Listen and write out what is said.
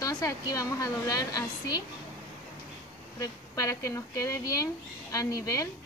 Entonces aquí vamos a doblar así para que nos quede bien a nivel.